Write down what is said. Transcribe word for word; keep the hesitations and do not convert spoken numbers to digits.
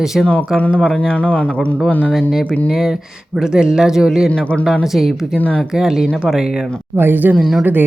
മുത്തശ്ശിയെ നോക്കാനെന്ന് പറഞ്ഞാണ് കൊണ്ടുവന്നത് എന്നെ. പിന്നെ ഇവിടുത്തെ എല്ലാ ജോലിയും എന്നെ കൊണ്ടാണ് ചെയ്യിപ്പിക്കുന്നതൊക്കെ അലീന പറയുകയാണ്. വൈജ നിന്നോട്.